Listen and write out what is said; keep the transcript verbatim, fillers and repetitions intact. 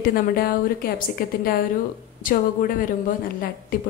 നമ്മുടെ ആ ഒരു ക്യാപ്സിക്കത്തിന്റെ ആ ഒരു ചുവ കൂടെ വരുമ്പോൾ നല്ല അടിപൊളി.